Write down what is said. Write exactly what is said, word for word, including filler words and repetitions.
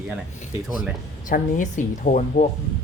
อะไร สีโทนเลย ชั้นนี้สีโทนพวก